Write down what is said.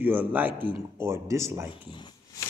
Your liking or disliking.